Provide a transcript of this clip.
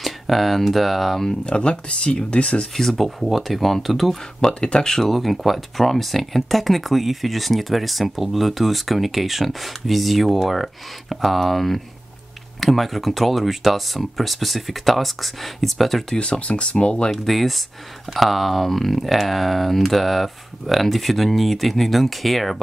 And I'd like to see if this is feasible for what I want to do, but it's actually looking quite promising. And technically, if you just need very simple Bluetooth communication with your microcontroller which does some specific tasks, it's better to use something small like this. And if you don't need, if you don't care.